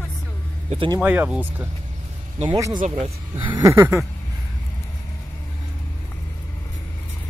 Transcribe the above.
Это не моя блузка, но можно забрать.